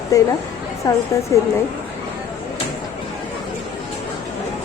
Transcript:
ना, सांगताच येत नाही.